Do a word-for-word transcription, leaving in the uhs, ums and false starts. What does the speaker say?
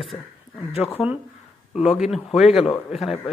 যখন log in হয়ে গেল, এখানে।